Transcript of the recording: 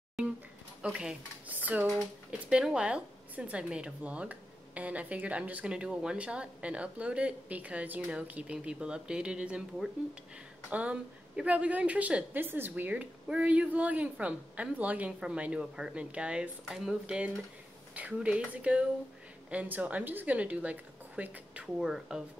Okay, so it's been a while since I've made a vlog, and I figured I'm just gonna do a one-shot and upload it because, you know, keeping people updated is important. You're probably going, Trisha, this is weird. Where are you vlogging from? I'm vlogging from my new apartment, guys. I moved in 2 days ago, and so I'm just gonna do like a quick tour of